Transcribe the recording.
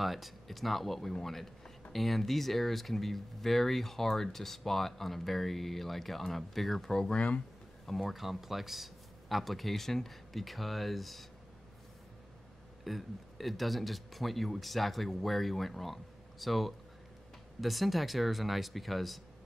But it's not what we wanted. And these errors can be very hard to spot on a bigger program, a more complex application, because it doesn't just point you exactly where you went wrong. So the syntax errors are nice because